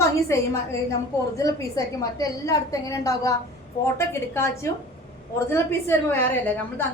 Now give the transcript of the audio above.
ഭംഗി സെയിം. നമുക്ക് original piece ആയിരിക്കും. മറ്റെല്ലായിടത്തും എങ്ങനെ ഉണ്ടാവുക? ഫോട്ടോ കിടക്കാച്ചും ഒറിജിനൽ പീസ് വരുമ്പോൾ വേറെ അല്ലേ. നമ്മളിത്.